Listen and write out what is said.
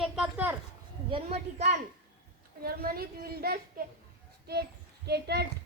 71. जन्मठिकाण जर्मनीत विल्डर स्टेटट.